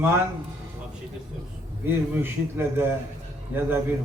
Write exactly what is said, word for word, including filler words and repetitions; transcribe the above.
Bir mürşitle de ya da bir.